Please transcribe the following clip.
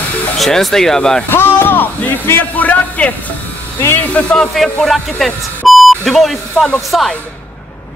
Känns det, grabbar? Ha! Det är fel på racket! Det är för fan fel på racketet! Det var ju för fan offside!